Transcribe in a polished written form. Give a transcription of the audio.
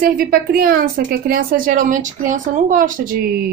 Servir para criança, que a criança, geralmente, criança não gosta de